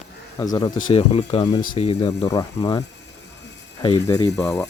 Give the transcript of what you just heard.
Hazrat Shaikhul Kamil Sayyid Abdurahman Haidari Bava.